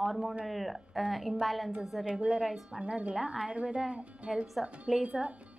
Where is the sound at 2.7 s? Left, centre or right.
Centre.